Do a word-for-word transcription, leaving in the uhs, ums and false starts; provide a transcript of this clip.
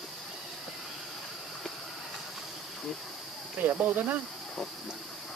តែបោទៅណា។